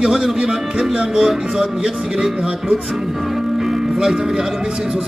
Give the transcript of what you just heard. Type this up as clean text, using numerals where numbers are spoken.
Die heute noch jemanden kennenlernen wollen, die sollten jetzt die Gelegenheit nutzen. Und vielleicht haben wir die alle ein bisschen zusammen.